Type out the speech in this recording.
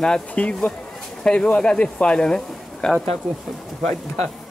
Nativa, aí vem o HD falha, né? O cara tá com. Vai dar.